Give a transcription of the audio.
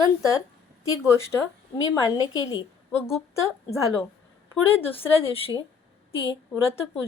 नंतर ती गोष्ट मी मान्य केली व गुप्त झालो. पुढे दुसऱ्या दिवशी ती व्रतपूजा.